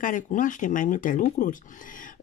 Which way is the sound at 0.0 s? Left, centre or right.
Left.